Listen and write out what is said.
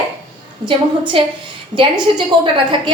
যেমন হচ্ছে ড্যানিশের যে কৌটাটা থাকে।